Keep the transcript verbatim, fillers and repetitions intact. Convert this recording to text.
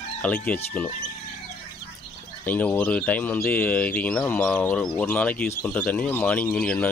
கலக்கி வச்சுக்கணும். நீங்கள் ஒரு டைம் வந்து வைக்கிறீங்கன்னா மா ஒரு ஒரு நாளைக்கு யூஸ் பண்ணுற தண்ணியை மார்னிங் ஈவினிங் ரெண்டு.